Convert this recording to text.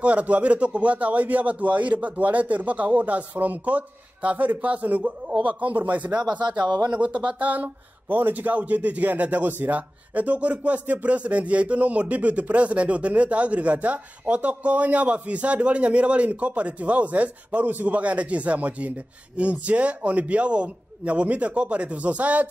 Kogera twabire tokobwata abaibi aba twaire twareterwe mpaka orders from court, the very person over compromise na abasacha aba bane gote batano, bono chikagu chiaito chigendete gosira. Etoko request president yaito na omo deputy president otenenete agriculture, otokonye abafisadi bare Nyamira bare in cooperative houses, barusigwe bagende chinsemo chinde. Inche on behalf of Nyabomite Cooperative Society.